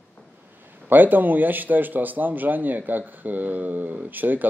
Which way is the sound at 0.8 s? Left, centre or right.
Right.